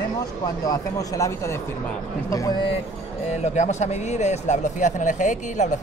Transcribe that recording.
Cuando hacemos el hábito de firmar. Lo que vamos a medir es la velocidad en el eje X, la velocidad.